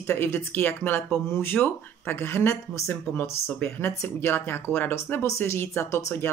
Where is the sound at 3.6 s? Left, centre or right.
Left.